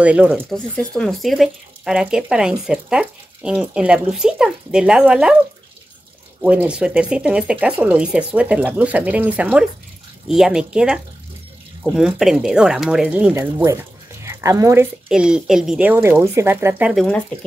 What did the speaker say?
Del oro. Entonces esto nos sirve ¿para qué? Para insertar en la blusita de lado a lado o en el suétercito. En este caso lo hice suéter, la blusa, miren mis amores, y ya me queda como un prendedor, amores lindas. Bueno, amores, el video de hoy se va a tratar de unas pequeñas.